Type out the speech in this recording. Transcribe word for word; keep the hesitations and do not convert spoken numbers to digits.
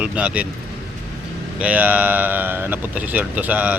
Natin. Kaya napunta si Sir dito sa